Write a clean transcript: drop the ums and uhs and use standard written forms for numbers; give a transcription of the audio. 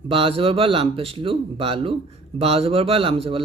বা জবর বা লাম পেশ লু বালু, বা জবর বা লাম জবর।